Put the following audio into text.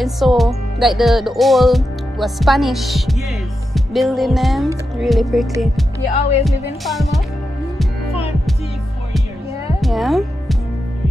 And so like the old was Spanish building them, really pretty. You always live in Falmouth? 44 years. Yeah. Yeah.